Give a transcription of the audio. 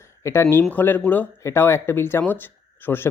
এটা নিম খোলের গুঁড়ো, এটাও 1 টেবিল চামচ। সর্ষে।